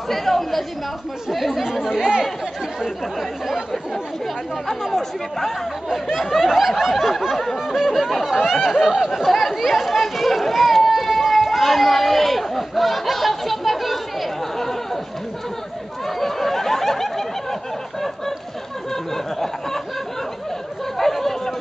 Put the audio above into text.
C'est long la démarche, moi je suis. Ah maman, je vais pas. Vas-y, Anne-Marie. Anne-Marie. Attention, pas glisser.